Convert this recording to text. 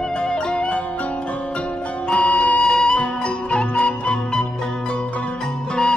(no speech)